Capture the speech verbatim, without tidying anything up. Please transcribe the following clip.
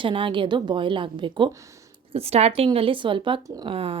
ಚೆನ್ನಾಗಿ ಅದು ಬಾಯ್ಲ್ ಆಗಬೇಕು. ಸ್ಟಾರ್ಟಿಂಗಲ್ಲಿ ಸ್ವಲ್ಪ.